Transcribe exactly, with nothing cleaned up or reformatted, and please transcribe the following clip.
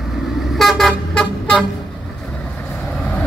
(no speech)